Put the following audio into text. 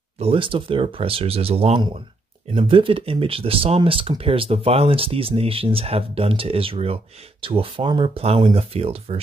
The list of their oppressors is a long one. In a vivid image, the psalmist compares the violence these nations have done to Israel to a farmer plowing a field, verse